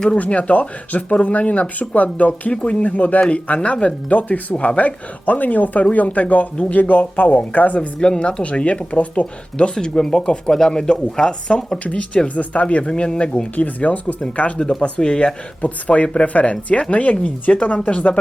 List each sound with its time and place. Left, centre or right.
0.2 s speech: left
7.8 s speech: left
9.7 s speech: centre
13.6 s speech: left
14.8 s speech: left